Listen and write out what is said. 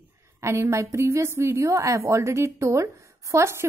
And in my previous video, I have already told first